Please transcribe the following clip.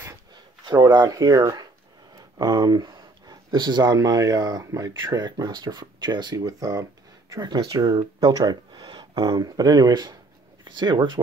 Throw it on here. This is on my my Trakmaster chassis with Trakmaster belt drive. But anyways, you can see it works well.